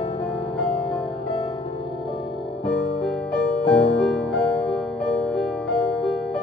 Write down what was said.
(no speech)